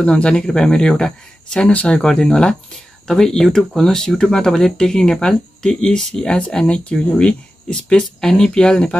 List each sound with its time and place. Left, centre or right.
0.0 s speech: left